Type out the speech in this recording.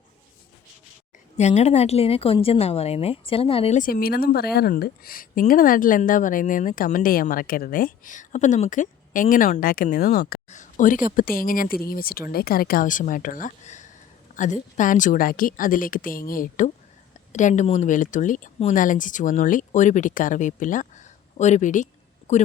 ഞങ്ങളുടെ നാട്ടിൽ ഇതിനെ കൊഞ്ചെന്നാണ് പറയുന്നത്. ചില നാടുകളിൽ ചെമ്മീനെന്നും പറയാറുണ്ട്. നിങ്ങളുടെ നാട്ടിൽ എന്താ പറയുന്നതെന്ന് കമൻറ്റ് ചെയ്യാൻ മറക്കരുതേ. അപ്പം നമുക്ക് എങ്ങനെ ഉണ്ടാക്കുന്നതെന്ന് നോക്കാം. ഒരു കപ്പ് തേങ്ങ ഞാൻ തിരുങ്ങി വെച്ചിട്ടുണ്ട് കറിക്ക് ആവശ്യമായിട്ടുള്ള. അത് പാൻ ചൂടാക്കി അതിലേക്ക് തേങ്ങ ഇട്ടു. 2-3 വെളുത്തുള്ളി, 3-4 ചുവന്നുള്ളി, ഒരു പിടി കറിവേപ്പില, ഒരു പിടി.